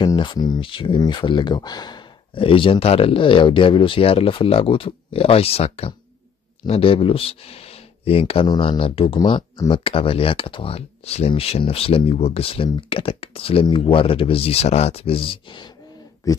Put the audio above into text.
ነው የሚፈልገው። Agent አደለ ያው ዲያብሎስ ይሄ አይደለ ፍላጎቱ፣ ያው አይሳካም። እና ዲያብሎስ ይህን ቀኖናና ዶግማ መቀበል ያቅተዋል። ስለሚሸነፍ፣ ስለሚወገዝ፣ ስለሚቀጠቀጥ፣ ስለሚዋረድ በዚህ ስርዓት በዚህ።